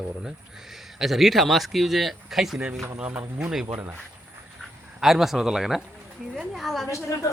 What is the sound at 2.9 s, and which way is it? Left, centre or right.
Speech, right.